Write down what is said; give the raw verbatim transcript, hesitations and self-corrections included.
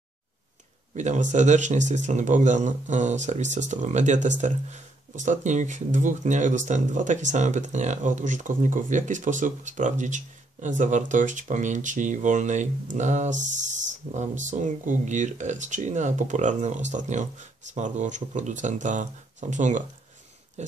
Witam Was serdecznie, z tej strony Bogdan, serwis testowy MediaTester. W ostatnich dwóch dniach dostałem dwa takie same pytania od użytkowników, w jaki sposób sprawdzić zawartość pamięci wolnej na Samsungu Gear S, czyli na popularnym ostatnio smartwatchu producenta Samsunga.